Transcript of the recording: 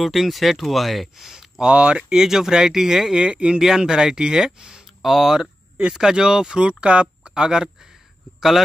Fruiting set हुआ है। और ये जो वैरायटी है ये इंडियन वैरायटी है। और इसका जो फ्रूट का अगर कलर।